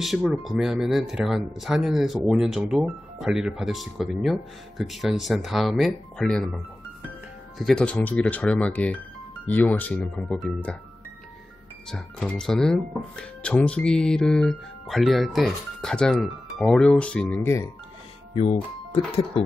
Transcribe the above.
일시불로 구매하면은 대략 한 4년에서 5년 정도 관리를 받을 수 있거든요. 그 기간이 지난 다음에 관리하는 방법. 그게 더 정수기를 저렴하게 이용할 수 있는 방법입니다. 자, 그럼 우선은 정수기를 관리할 때 가장 어려울 수 있는 게 요 끝에 부분.